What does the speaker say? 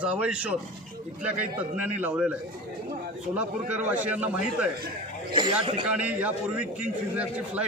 जावई शोध इथल्या काही तज्ज्ञांनी लावलेला आहे. सोलापूरकर वासियांना माहीत आहे की या ठिकाणी यापूर्वी किंग फिशरची फ्लाईट.